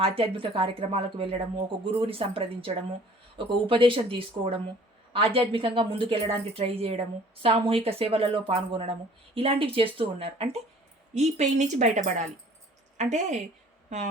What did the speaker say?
ఆధ్యాత్మిక కార్యక్రమాలకు వెళ్ళడము, ఒక గురువుని సంప్రదించడము, ఒక ఉపదేశం తీసుకోవడము, ఆధ్యాత్మికంగా ముందుకెళ్ళడానికి ట్రై చేయడము, సామూహిక సేవలలో పాల్గొనడము, ఇలాంటివి చేస్తూ ఉన్నారు. అంటే ఈ పెయిన్ నుంచి బయటపడాలి అంటే.